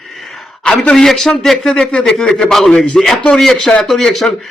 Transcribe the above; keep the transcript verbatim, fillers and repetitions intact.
আমি তো রিয়াকশন দেখতে দেখতে দেখতে দেখতে পাগল হয়ে গেছি। এত রিয়াকশন, এত রিয়াকশন।